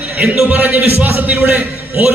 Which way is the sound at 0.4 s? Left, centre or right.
Right.